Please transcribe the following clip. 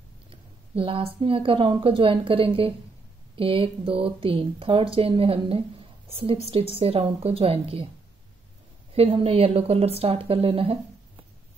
Last में आकर round को ज्वाइन करेंगे। 1 2 3, थर्ड चेन में हमने स्लिप स्टिच से राउंड को ज्वाइन किया। फिर हमने yellow colour start कर लेना है।